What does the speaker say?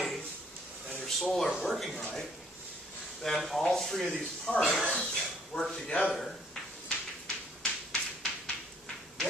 And your soul are working right, then all three of these parts work together.